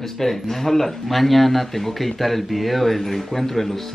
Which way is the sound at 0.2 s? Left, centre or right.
Centre.